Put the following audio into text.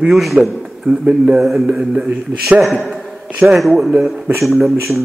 بيجلد الشاهد، الشاهد هو مش.